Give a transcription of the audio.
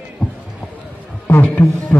Testing.